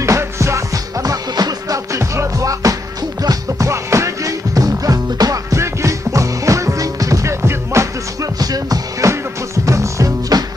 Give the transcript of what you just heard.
Headshots, I knock the twist out your dreadlock. Who got the prop? Biggie. Who got the Glock? Biggie. But who is he? You can't get my description. You need a prescription.